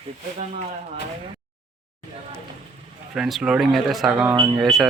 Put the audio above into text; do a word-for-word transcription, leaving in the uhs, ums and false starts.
Friends, loading అయితే సగం చేశారు.